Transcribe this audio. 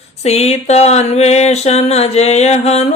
సీతాన్వేషణ జయ.